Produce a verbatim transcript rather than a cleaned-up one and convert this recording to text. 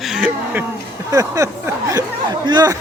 Yeah.